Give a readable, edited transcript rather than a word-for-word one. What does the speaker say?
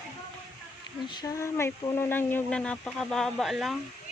Ayan siya, may puno ng niyog na napakababa lang.